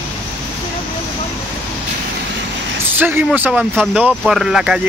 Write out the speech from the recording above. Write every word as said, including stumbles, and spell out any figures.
Seguimos avanzando por la calle.